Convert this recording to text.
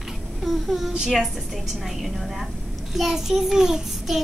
Mm-hmm. She has to stay tonight, you know that? Yeah, she needs to stay.